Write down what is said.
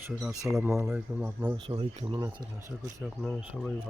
আসসালামু আলাইকুম, আপনারা সবাই কেমন আছেন? আশা করছি আপনারা সবাই।